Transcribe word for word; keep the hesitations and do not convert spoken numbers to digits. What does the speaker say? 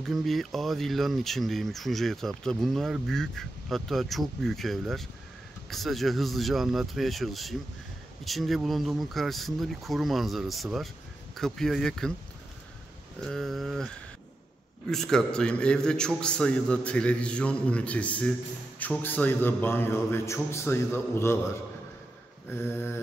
Bugün bir A villanın içindeyim, üçüncü etapta. Bunlar büyük, hatta çok büyük evler. Kısaca, hızlıca anlatmaya çalışayım. İçinde bulunduğumun karşısında bir koru manzarası var. Kapıya yakın. Ee, üst kattayım. Evde çok sayıda televizyon ünitesi, çok sayıda banyo ve çok sayıda oda var. Ee,